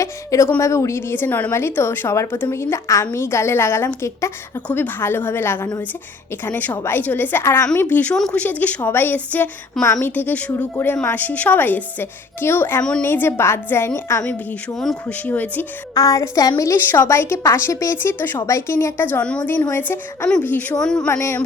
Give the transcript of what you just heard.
এরকমভাবে উড়িয়ে দিয়েছে নর্মালি। তো সবার প্রথমে কিন্তু আমি গালে লাগালাম কেকটা, আর খুবই ভালোভাবে লাগানো হয়েছে। এখানে সবাই চলে এসেছে, আর আমি ভীষণ খুশি আজকে সবাই এসছে, মামি থেকে শুরু করে মাসি সবাই এসছে, কেউ এমন নেই যে বাদ যায়নি। আমি ভীষণ খুশি হয়েছি, আর ফ্যামিলির সবাইকে পাশে পেয়েছি, তো সবাইকে নিয়ে একটা জন্মদিন হয়েছে। আমি ভীষণ মানে।